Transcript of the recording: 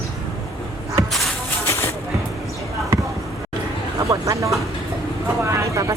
ปลาบดบ้านโน้น อันนี้ปลา